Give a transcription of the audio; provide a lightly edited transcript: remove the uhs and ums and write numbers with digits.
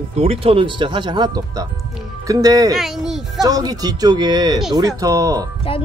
놀이터는 진짜 사실 하나도 없다. 근데 아니, 있어. 저기 뒤쪽에 놀이터.